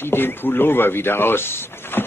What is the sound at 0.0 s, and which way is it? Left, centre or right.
A man's voice, left.